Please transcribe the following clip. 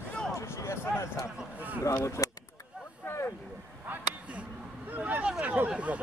Brawo, cześć.